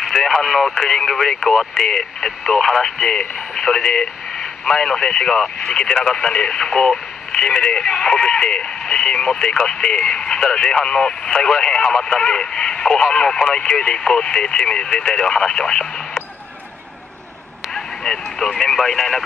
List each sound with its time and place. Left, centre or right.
0.1 s speech: centre
17.7 s a sound: centre
18.6 s speech: centre